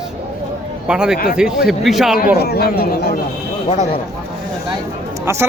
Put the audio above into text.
পাঠা দেখতেছি, সে বিশাল বড়। আসসালামু।